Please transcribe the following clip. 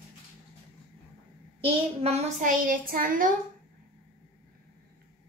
Y vamos a ir echando.